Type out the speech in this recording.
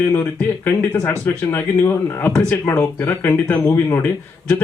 ಅನ್ನೋ ರೀತಿ ಖಂಡಿತ ಸ್ಯಾಟಿಸ್ಫ್ಯಾಕ್ಷನ್ ಆಗಿ ನೀವು ಅಪ್ರಿಸಿಯೇಟ್ ಮಾಡಿ ಹೋಗ್ತೀರಾ. ಖಂಡಿತ ಮೂವಿ ನೋಡಿ. ಜೊತೆ.